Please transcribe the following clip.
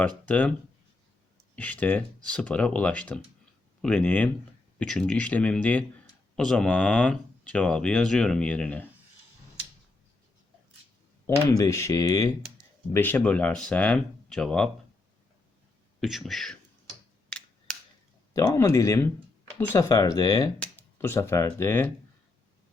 Arttım. İşte sıfıra ulaştım. Bu benim üçüncü işlemimdi. O zaman cevabı yazıyorum yerine. 15'i 5'e bölersem cevap 3'müş. Devam edelim. Bu sefer de.